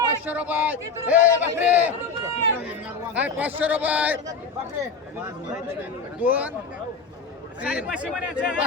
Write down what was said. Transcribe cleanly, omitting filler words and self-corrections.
500 रुपये. ए बापरे, काय 500 रुपये. दोन, तीन.